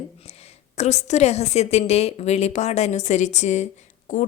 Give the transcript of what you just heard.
ക്രിസ്തുരഹസ്യത്തിന്റെ വെളിപാടനുസരിച്ച്.